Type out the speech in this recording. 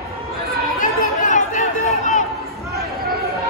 Stand up! Stand up!